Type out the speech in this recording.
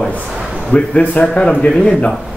With this haircut I'm giving you, no.